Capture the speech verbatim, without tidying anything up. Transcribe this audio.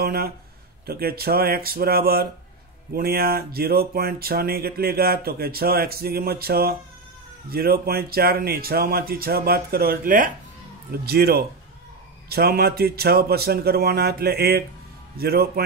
તો કે છ એક્સ બરાબર ગુણ્યા ઝીરો પોઈન્ટ છની કેટલી ઘાત? તો કે છ. એક્સની કિંમત છ, ઝીરો પોઈન્ટ ચારની છમાંથી છ બાદ કરો એટલે જીરો. છમાંથી છ પસંદ કરવાના એટલે એક, ઝીરો પોઈન્ટ.